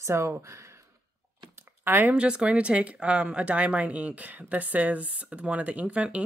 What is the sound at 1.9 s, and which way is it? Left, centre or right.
Speech, right.